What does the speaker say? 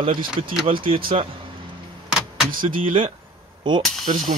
Alla rispettiva altezza il sedile o per sgonfiare.